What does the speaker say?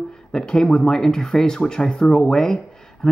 that came with my interface, which I threw away. And